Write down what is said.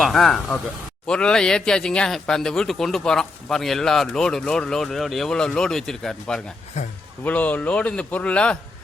Okay. பொருளெல்லாம் ஏற்றியாச்சுங்க. இப்போ அந்த வீட்டுக்கு கொண்டு போகிறோம் பாருங்கள். எல்லா load load load load, எவ்வளோ லோடு வச்சுருக்காருன்னு பாருங்கள். இவ்வளோ லோடு இந்த பொருளை.